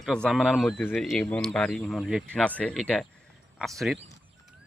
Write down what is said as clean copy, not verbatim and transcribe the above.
একটা জামানার মধ্যে যে এমন বাড়ি, এমন লেট্রিন আছে, এটা আচরিত।